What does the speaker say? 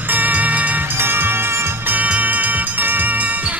(no speech)